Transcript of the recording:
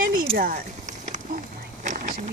Candy you got? Oh my gosh.